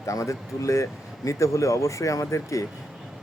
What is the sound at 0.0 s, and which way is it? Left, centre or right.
Speech, left.